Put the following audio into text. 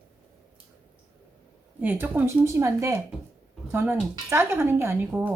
네, 조금 심심한데 저는 짜게 하는 게 아니고.